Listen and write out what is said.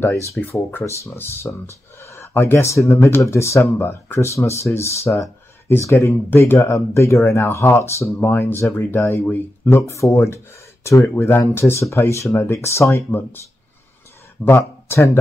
Days before Christmas, and I guess in the middle of December, Christmas is getting bigger and bigger in our hearts and minds every day. We look forward to it with anticipation and excitement. But 10